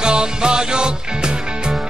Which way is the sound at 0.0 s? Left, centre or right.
Right.